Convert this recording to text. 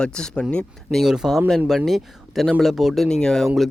Purchase பண்ணி நீங்கள் ஒரு ஃபார்ம் லேண்ட் பண்ணி தென்னம்பிள்ளை போட்டு நீங்கள் உங்களுக்கு.